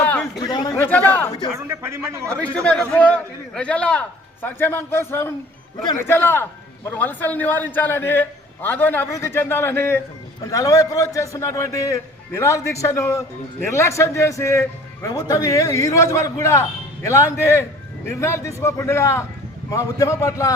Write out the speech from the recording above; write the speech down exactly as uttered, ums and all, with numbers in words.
ప్రజల అభిష్టి మేరకు, ప్రజల సంక్షేమం కోసం, ప్రజల మరి వలసలు నివారించాలని, ఆదోని అభివృద్ధి చెందాలని నలభై ఒక్క రోజు చేస్తున్నటువంటి నిరాహార దీక్షను నిర్లక్ష్యం చేసి ప్రభుత్వం ఏ- ఈ రోజు వరకు కూడా ఎలాంటి నిర్ణయాలు తీసుకోకుండా మా ఉద్యమం పట్ల.